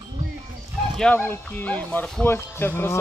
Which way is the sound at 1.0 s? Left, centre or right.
Centre.